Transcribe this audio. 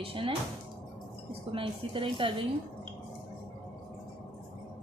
है, इसको मैं इसी तरह ही कर रही हूँ।